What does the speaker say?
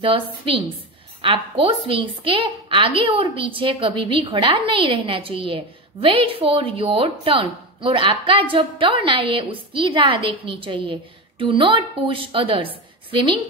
The swings. आपको swings के आगे और पीछे कभी भी खड़ा नहीं रहना चाहिए। Wait for your turn. और आपका जब टर्न आए उसकी राह देखनी चाहिए। Do not push others. Swimming.